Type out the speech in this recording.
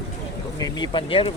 Come mi paniere.